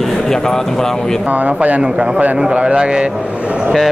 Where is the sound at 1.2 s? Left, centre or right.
Right.